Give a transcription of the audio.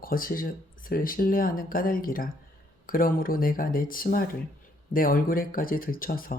거짓을 신뢰하는 까닭이라. 그러므로 내가 내 치마를 내 얼굴에까지 들쳐서.